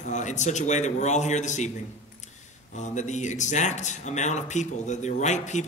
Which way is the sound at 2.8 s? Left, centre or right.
Left.